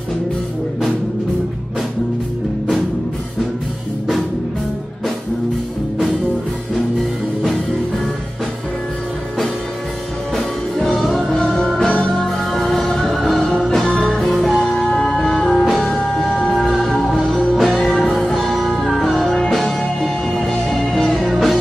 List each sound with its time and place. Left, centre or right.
10.3 s music: centre
15.6 s music: centre
16.3 s music: centre
17.0 s music: centre